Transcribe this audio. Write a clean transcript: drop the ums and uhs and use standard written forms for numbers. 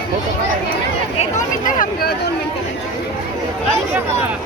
2 मिनिटं थांब गं, 2 मिनिटं.